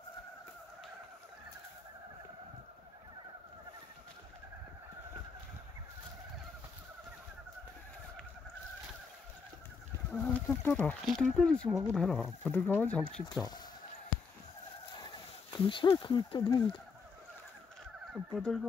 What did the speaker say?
아, 덥더라. 흔들거리지 말고 해라. 버들강아지 한번 찍자. 글쎄, 그거 떠듭니다. 버들강.